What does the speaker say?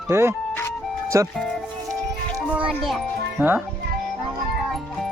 ए चल. हा.